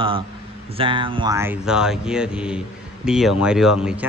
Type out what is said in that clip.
Ra ngoài rời kia thì đi ở ngoài đường thì chắc.